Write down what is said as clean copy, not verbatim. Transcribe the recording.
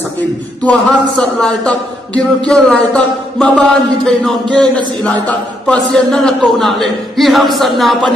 Sakin tua hak sat lai tak gil kia lai tak ma ban hi thei non ke na si lai tak pasien na na ko na le hi hak sat na pan.